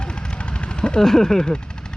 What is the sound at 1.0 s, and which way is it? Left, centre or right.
Speech, centre.